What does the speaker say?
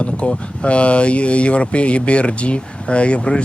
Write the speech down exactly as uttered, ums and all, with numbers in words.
Банку, е, Європе, E B R D, е, Європейського.